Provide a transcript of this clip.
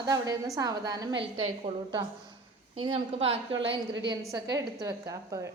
അത് അവിടെ നിന്ന് സാവധാനം മെൽറ്റ് ആയിക്കോളൂ കേട്ടോ. ഇനി നമുക്ക് ബാക്കിയുള്ള ഇൻഗ്രീഡിയൻസൊക്കെ എടുത്ത് വെക്കാം. അപ്പോൾ.